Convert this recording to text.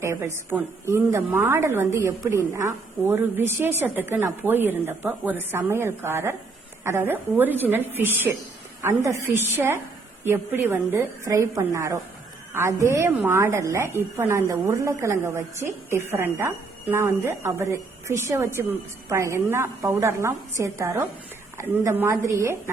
Table spoon. இந்த model வந்து எப்படின்னா, ஒரு விசேஷத்துக்கு நான் போயிருந்தப்ப ஒரு சமையல்காரர், அதாவது ஒரிஜினல் ஃபிஷ்ஷு, அந்த ஃபிஷ்ஷை எப்படி வந்து ஃப்ரை பண்ணாரோ அதே மாடல்ல இப்போ நான் இந்த உருளைக்கிழங்கை வச்சு டிஃப்ரெண்டா நான் வந்து அவர் ஃபிஷ்ஷை வச்சு என்ன பவுடர்லாம் சேர்த்தாரோ அந்த மாதிரியே.